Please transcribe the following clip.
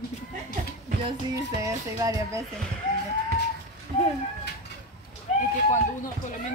Yo sí hice eso y varias veces me tumbé. Es que cuando uno, por lo menos.